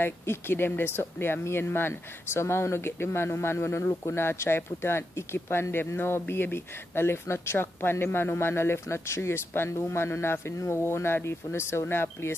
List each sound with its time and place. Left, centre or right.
0.0 s speech: left